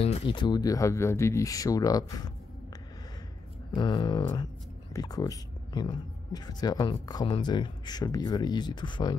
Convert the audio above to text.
It would have really showed up, because, you know, if they are uncommon, they should be very easy to find.